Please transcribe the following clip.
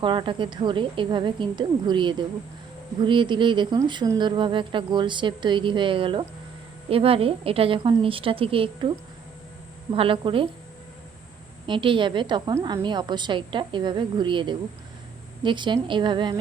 কড়াটাকে ধরে এভাবে কিন্তু ঘুরিয়ে দেব। ঘুরিয়ে দিলেই দেখুন সুন্দরভাবে একটা গোল শেপ তৈরি হয়ে গেল। এবারে এটা যখন নিচটা থেকে একটু ভালো করে এঁটে যাবে তখন আমি অপর সাইডটা এভাবে ঘুরিয়ে দেব। দেখছেন, এভাবে আমি।